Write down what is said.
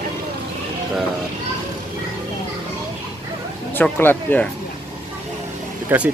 Kita coklat ya. Dikasih.